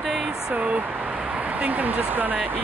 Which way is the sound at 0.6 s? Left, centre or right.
Right.